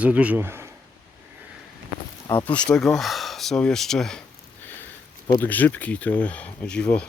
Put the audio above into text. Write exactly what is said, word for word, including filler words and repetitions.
Dużo. A oprócz tego są jeszcze podgrzybki, to o dziwo.